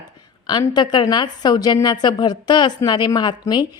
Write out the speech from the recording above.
अंतःकरणात सौजन्याचं भरतं असणारे महात्मे.